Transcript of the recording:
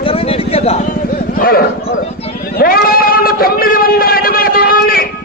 మూడో రౌండ్ 900 అడుగుల దూరాన్ని.